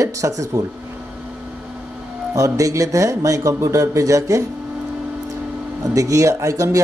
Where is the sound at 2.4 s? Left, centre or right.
Right.